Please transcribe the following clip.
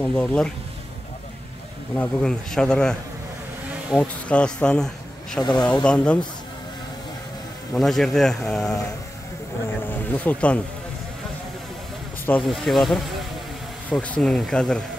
Бауырлар, мына бүгін Шардара, Оңтүстік Қазақстаны, Шардара ауданындамыз. Мына жерде Нұрсұлтан ұстазымыз келіп жатыр. Сол кісінің қазір.